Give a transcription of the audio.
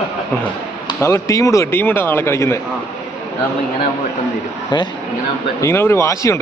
നല്ല ടീമിടുക, ടീമിട്ടാ നാളെ കളിക്കുന്നത്. ഇങ്ങനെ ഒരു വാശിയുണ്ട്.